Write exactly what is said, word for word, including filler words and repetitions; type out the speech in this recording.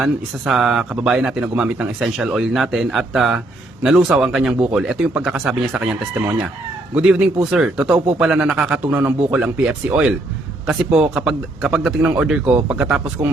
Isa sa kababayan natin na gumamit ng essential oil natin at ah, nalusaw ang kanyang bukol. Ito yung pagkakasabi niya sa kanyang testimonya. Good evening po, sir. Totoo po pala na nakakatunaw ng bukol ang P F C oil. Kasi po kapag, kapag dating ng order ko, pagkatapos kong